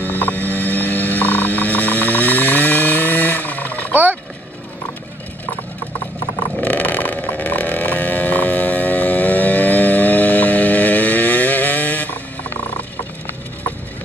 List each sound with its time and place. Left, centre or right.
0.0 s a sound: left
3.9 s vehicle: right
6.6 s vehicle: left